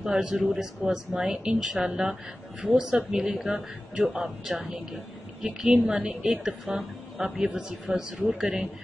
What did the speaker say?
बार ज़रूर इसको आजमाएं, इंशाअल्लाह वो सब मिलेगा जो आप चाहेंगे। यकीन माने एक दफ़ा आप ये वजीफ़ा ज़रूर करें।